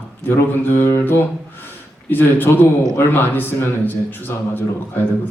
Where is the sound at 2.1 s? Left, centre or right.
Left.